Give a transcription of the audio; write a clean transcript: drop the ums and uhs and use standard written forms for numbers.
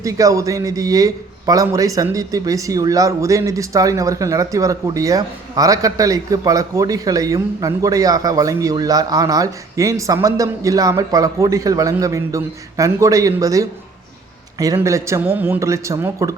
கிருத்திகா உதயநிதியே பலமுறை சந்தித்து பேசியுள்ளார். உதயநிதி ஸ்டாலின் அவர்கள் நடத்தி வரக்கூடிய அறக்கட்டளைக்கு பல கோடிகளையும் நன்கொடையாக வழங்கியுள்ளார். ஆனால் ஏன் சம்பந்தம் இல்லாமல் பல கோடிகள் வழங்க வேண்டும்? நன்கொடை என்பது 2 லட்சமோ 3 லட்சமோ.